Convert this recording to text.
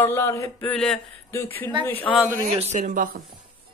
Hep böyle dökülmüş. Aa, durun göstereyim bakın.